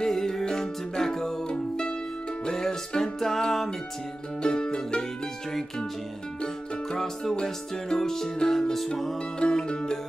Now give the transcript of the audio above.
Beer and tobacco, where I spent all me tin with the ladies drinking gin. Across the western ocean I must wander.